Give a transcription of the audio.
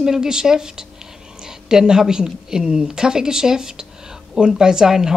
Lebensmittelgeschäft, dann habe ich ein Kaffeegeschäft und bei seinem